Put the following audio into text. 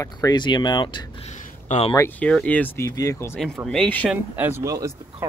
A crazy amount. Right here is the vehicle's information as well as the car.